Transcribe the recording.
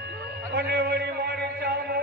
અને વળી મારી.